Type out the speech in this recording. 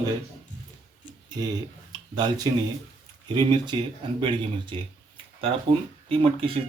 आहे, हे दालचिनी, हिरवी मिरची आणि बेडगी मिरची. तर आपण ती मटकी.